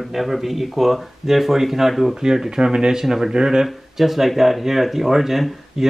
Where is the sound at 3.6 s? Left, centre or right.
Centre.